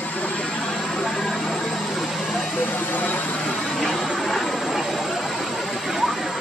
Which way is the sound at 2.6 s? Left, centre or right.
Left.